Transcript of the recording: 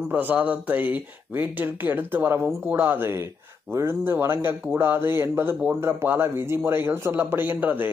பிரசாதத்தை வீட்டிற்கு எடுத்து வரவும் கூடாது, விழுந்து வணங்கக்கூடாது என்பது போன்ற பல விதிமுறைகள் சொல்லப்படுகின்றது.